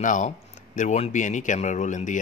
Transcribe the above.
Now there won't be any camera roll in the